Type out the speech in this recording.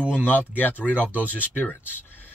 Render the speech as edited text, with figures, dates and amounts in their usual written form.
You will not get rid of those spirits.